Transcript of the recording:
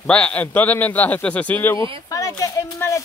Vaya, entonces mientras este Cecilio busca. Para que en mi maletita.